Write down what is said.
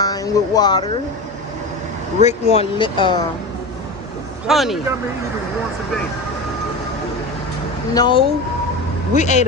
With water. Rick want honey. You got me eating once a day. No, we ate.